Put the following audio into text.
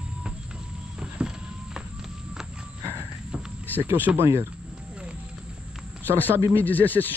Esse aqui é o seu banheiro. A senhora sabe me dizer se esse